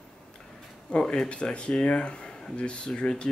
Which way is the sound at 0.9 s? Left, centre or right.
Centre.